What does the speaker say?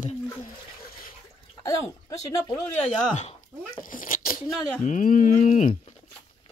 À không, cái gì nó bù luôn đi à? Cái gì nó đi.